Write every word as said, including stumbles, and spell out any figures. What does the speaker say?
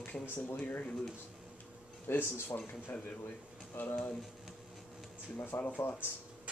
King symbol here, you lose. This is fun competitively, but um, let's get my final thoughts.